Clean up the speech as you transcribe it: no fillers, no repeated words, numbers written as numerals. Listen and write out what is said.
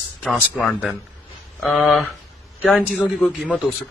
Transplant then. क्या इन चीज़ों की कोई कीमत हो सकती?